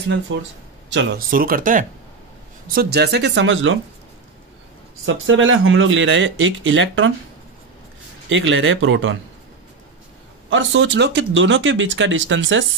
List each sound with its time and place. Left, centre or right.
0.3 s speech: right
5.0 s speech: right
8.3 s speech: right
10.5 s speech: right